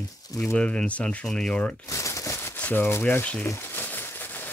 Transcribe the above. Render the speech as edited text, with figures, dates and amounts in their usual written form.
We live in central New York, so we actually